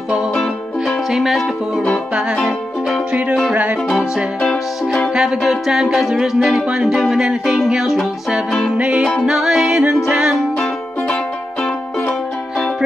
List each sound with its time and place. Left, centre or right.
0.8 s music: centre
3.1 s music: centre
4.4 s music: centre
5.1 s music: centre
8.7 s music: right
9.2 s music: centre